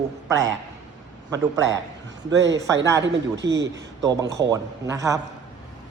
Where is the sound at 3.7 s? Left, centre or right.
Centre.